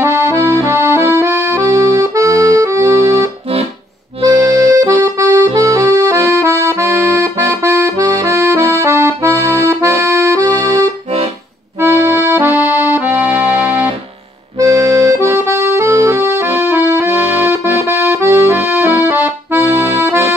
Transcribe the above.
(no speech)